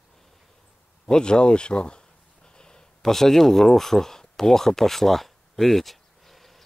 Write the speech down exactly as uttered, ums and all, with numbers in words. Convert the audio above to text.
Вот жалуюсь вам. Посадил грушу, плохо пошла. Видите?